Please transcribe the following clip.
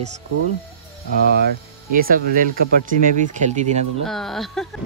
School और ये सब रेल का पटरी में भी खेलती थी ना तुम लोग? हाँ।